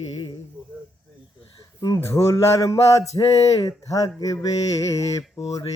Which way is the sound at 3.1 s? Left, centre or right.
Left.